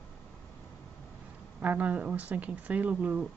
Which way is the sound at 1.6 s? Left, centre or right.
Right.